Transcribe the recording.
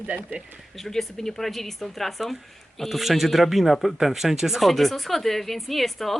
Incydenty, że ludzie sobie nie poradzili z tą trasą. A tu wszędzie drabina, wszędzie schody. No wszędzie są schody, więc nie jest to.